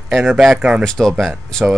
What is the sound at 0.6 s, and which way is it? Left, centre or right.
Speech, right.